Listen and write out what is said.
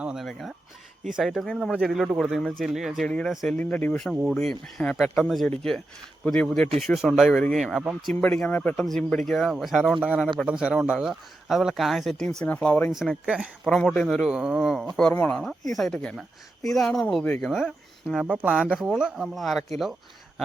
വന്നിരിക്കുന്നത്. ഈ സൈറ്റോകൈൻ നമ്മൾ ചെടിയിലോട്ട് കൊടുത്തു കഴിയുമ്പോൾ ചെടിയുടെ സെല്ലിന്റെ ഡിവിഷൻ കൂടുകയും പെട്ടെന്ന് ചെടിക്ക് പുതിയ പുതിയ ടിഷ്യൂസ് ഉണ്ടായി വരികയും, അപ്പം ചിമ്പടിക്കാനാണെങ്കിൽ പെട്ടെന്ന് ചിമ്പടിക്കുക, ശരം ഉണ്ടാകാനാണെങ്കിൽ പെട്ടെന്ന് ശരം ഉണ്ടാകുക, അതുപോലെ കായ സെറ്റിങ്സിനെ ഫ്ലവറിങ്സിനൊക്കെ പ്രൊമോട്ട് ചെയ്യുന്നൊരു ഹോർമോണാണ് ഈ സൈറ്റോകൈൻ. ഇതാണ് നമ്മൾ ഉപയോഗിക്കുന്നത്. അപ്പോൾ പ്ലാന്റഫോൾ നമ്മൾ 1/2 കിലോ.